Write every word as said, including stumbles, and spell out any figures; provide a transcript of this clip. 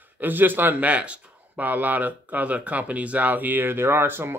It's just unmatched by a lot of other companies out here. There are some